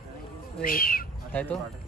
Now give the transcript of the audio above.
তাই তো।